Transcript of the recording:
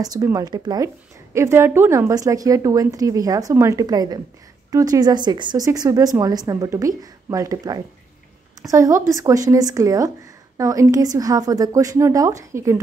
Has to be multiplied. If there are two numbers like here 2 and 3 we have, so multiply them. 2 3s are 6, so 6 will be the smallest number to be multiplied. So I hope this question is clear. Now in case you have further question or doubt, you can